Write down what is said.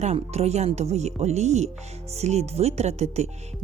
трояндової олії слід витратити.